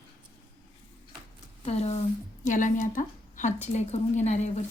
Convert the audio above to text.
तर याला मी आता हात शिलाई करून घेणार आहे.